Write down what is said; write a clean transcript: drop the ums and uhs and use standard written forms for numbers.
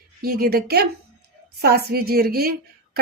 ಈಗ ಇದಕ್ಕೆ ಸಾಸಿವೆ, ಜೀರಿಗೆ.